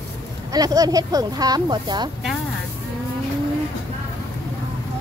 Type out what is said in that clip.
อันนั้นคือเอิ้นเห็ดเผิ่งทามบ่จ๊ะ จ้า